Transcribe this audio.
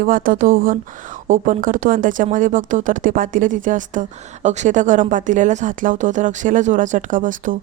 तेव्हा आता तो ओव्हन ओपन करतो आणि त्याच्यामध्ये बघतो तर ते पातेलं तिथे असतं. अक्षय त्या गरम पातेल्यालाच हात लावतो तर अक्षयला जोरात चटका बसतो.